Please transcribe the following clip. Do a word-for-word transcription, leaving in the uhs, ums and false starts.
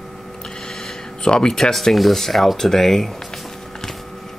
So I'll be testing this out today.